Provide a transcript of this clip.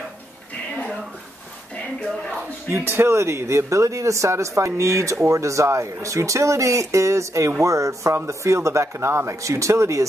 Utility, the ability to satisfy needs or desires. Utility is a word from the field of economics. Utility is